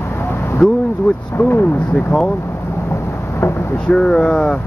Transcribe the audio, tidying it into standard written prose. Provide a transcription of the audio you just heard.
Goons with spoons, they call them. They sure